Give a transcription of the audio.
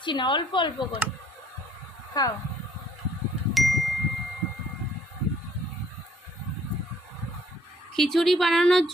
না, অল্প অল্প করে খাও। খিচুড়ি বানানোর।